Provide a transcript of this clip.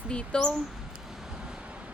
Dito.